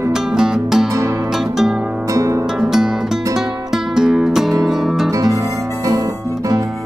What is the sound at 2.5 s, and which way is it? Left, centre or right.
Music, centre.